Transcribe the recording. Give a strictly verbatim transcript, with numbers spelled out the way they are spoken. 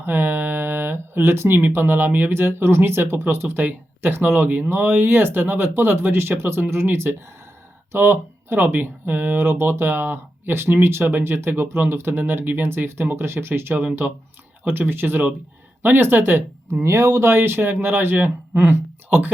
e, letnimi panelami. Ja widzę różnicę po prostu w tej technologii. No i jest nawet ponad dwadzieścia procent różnicy. To robi e, robotę, a jeśli mi trzeba będzie tego prądu, wtedy energii więcej w tym okresie przejściowym, to oczywiście zrobi. No niestety nie udaje się jak na razie. Hmm,